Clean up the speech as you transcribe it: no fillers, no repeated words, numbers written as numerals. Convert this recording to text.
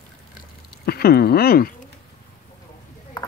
อื้อหือ